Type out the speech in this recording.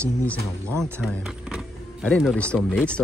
Seen these in a long time. I didn't know they still made stuff.